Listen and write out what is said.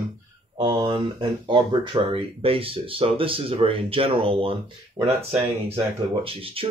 On an arbitrary basis. So this is a very general one. We're not saying exactly what she's choosing.